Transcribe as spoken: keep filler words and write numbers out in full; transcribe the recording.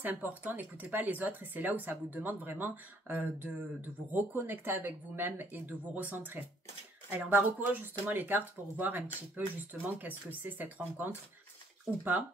C'est important, n'écoutez pas les autres et c'est là où ça vous demande vraiment euh, de, de vous reconnecter avec vous-même et de vous recentrer. Allez, on va recourir justement les cartes pour voir un petit peu justement qu'est-ce que c'est cette rencontre ou pas.